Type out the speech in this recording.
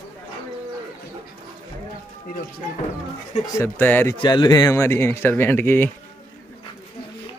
सब तैयारी चालू है हमारी यंगस्टर बैंड की।